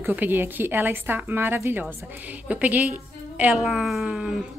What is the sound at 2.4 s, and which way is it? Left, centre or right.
Speech, centre.